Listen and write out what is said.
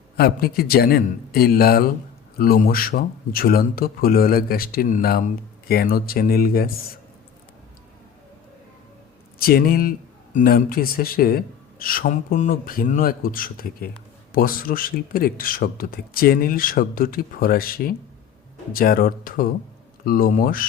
আপনি কি জানেন এই লাল লোমশ ঝুলন্ত ফুলওয়ালা গাছটির নাম কেন চেনিল গাছ? চেনিল নামটি এসেছে সম্পূর্ণ ভিন্ন এক উৎস থেকে, বস্ত্রশিল্পের একটি শব্দ থেকে। চেনিল শব্দটি ফরাসি, যার অর্থ লোমশ।